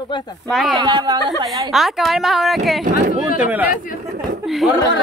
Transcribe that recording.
Vaya. Ah, cabal más ahora que. Júntemela.